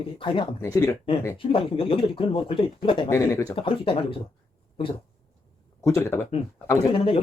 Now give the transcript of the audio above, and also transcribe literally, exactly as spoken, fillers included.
가입해놨단 말이야. 네, 실비를. 네. 예, 실비가 아니고 여기, 여기도 지금 그런 뭐 골절이 들어가 있다 이 말이지. 네네네, 그렇죠. 그러니까 받을 수 있다 이 말이야, 여기서도. 여기서도. 골절이 됐다고요? 응. 아니, 골절이 됐는데.